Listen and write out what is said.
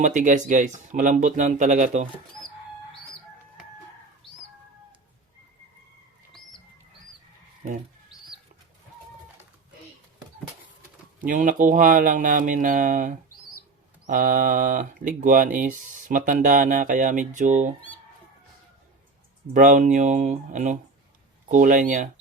Matigas guys. Malambot lang talaga to. Ayan. Yung nakuha lang namin na ligwan is matanda na, kaya medyo brown yung kulay niya.